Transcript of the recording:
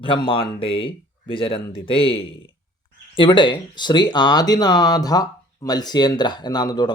ബ്രഹ്മാണ്ടേ വിചരന്തിതേ. ഇവിടെ ശ്രീ ആദിനാഥ മത്സ്യേന്ദ്ര എന്നാണ്.